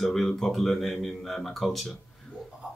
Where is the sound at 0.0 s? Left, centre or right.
Centre.